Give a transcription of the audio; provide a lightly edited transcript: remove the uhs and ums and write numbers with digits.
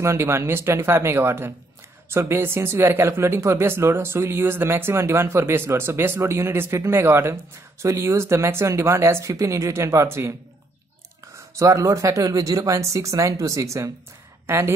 Demand means 25 megawatt. So since we are calculating for base load, so we'll use the maximum demand for base load. So base load unit is 15 megawatt. So we'll use the maximum demand as 15 into 10 power 3. So our load factor will be 0.6926. And